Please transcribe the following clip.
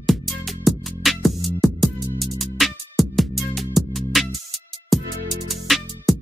(no speech)